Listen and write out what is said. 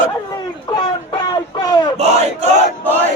Lincoln boycott. Boycott.